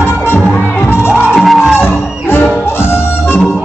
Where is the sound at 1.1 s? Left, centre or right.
Centre.